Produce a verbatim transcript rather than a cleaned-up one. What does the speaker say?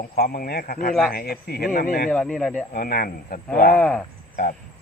ผมขอมึงแหน่คักๆ นี่ละ ให้ FC เห็นนำแน่ นี่นี่นี่ละนี่ละเนี่ย เออนั่นสันตัว อ่า ครับ